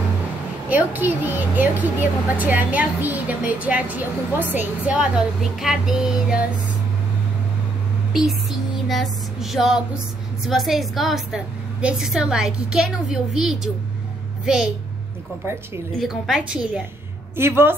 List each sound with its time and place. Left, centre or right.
0.7 s a woman's voice: right
4.9 s a woman's voice: centre
8.1 s a sound: centre
10.4 s a woman's voice: centre
16.3 s a woman's voice: centre
17.4 s a woman's voice: right